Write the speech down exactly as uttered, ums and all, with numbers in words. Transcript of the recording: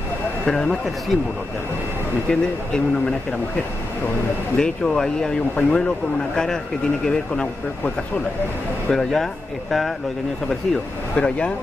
Pero además está el símbolo acá, ¿me entiendes? Es un homenaje a la mujer. De hecho, ahí había un pañuelo con una cara que tiene que ver con la cueca sola. Pero allá está los detenidos desaparecidos. Pero allá.